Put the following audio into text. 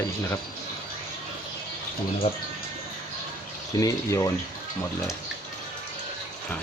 อีกนะครับ ดูนะครับ ทีนี้โยนหมดเลย